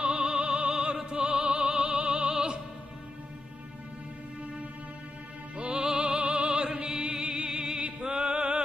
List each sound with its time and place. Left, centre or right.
0.0 s opera: right
5.6 s opera: right
8.0 s music: right